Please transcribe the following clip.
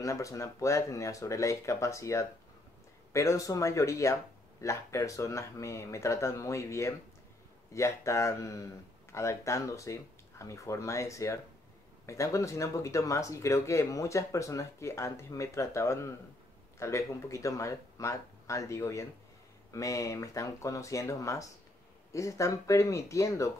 Una persona pueda tener sobre la discapacidad, pero en su mayoría las personas me tratan muy bien, ya están adaptándose a mi forma de ser, me están conociendo un poquito más y creo que muchas personas que antes me trataban tal vez un poquito mal, mal digo bien, me están conociendo más y se están permitiendo.